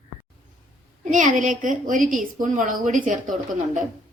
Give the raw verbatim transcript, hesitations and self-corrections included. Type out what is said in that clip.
ഇനി അതിലേക്ക് ഒരു ടീസ്പൂൺ മുളക് പൊടി ചേർത്ത് കൊടുക്കുന്നുണ്ട്.